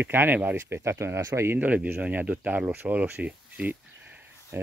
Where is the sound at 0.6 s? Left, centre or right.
Right.